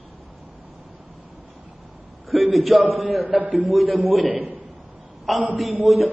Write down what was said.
ឃើញវាជាប់គ្នាដឹកពីមួយទៅមួយទេអង្គទី1ទៅ។